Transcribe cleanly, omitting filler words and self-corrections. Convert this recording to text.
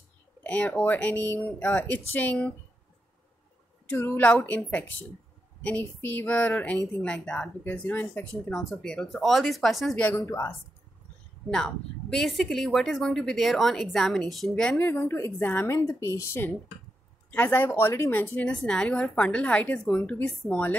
or any itching, to rule out infection, any fever or anything like that, because you know infection can also play a role. So all these questions we are going to ask. Now, basically what is going to be there on examination? When we are going to examine the patient, as I have already mentioned in the scenario, her fundal height is going to be smaller.